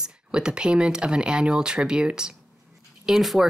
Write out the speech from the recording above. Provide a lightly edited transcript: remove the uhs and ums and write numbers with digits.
with the payment of an annual tribute. In 4